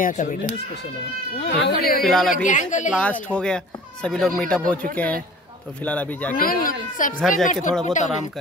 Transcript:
का बेटा। फिलहाल अभी लास्ट हो गया, सभी लोग मीटअप हो चुके हैं, तो फिलहाल अभी जाके घर जाके थोड़ा बहुत आराम कर।